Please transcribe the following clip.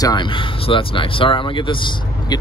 Time, so that's nice. All right, I'm gonna get